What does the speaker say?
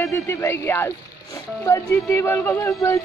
दी थी मैं गैस बची थी बोल को मैं।